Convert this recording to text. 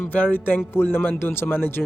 Very thankful naman dun sa manager.